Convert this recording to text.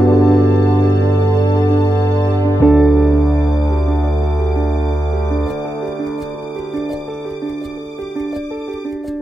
(no speech)